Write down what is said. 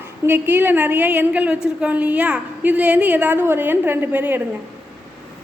இங்கே கீழே நிறைய எண்கள் வச்சுருக்கோம் இல்லையா? இதுலேருந்து ஏதாவது ஒரு எண் ரெண்டு பேரும் எடுங்க.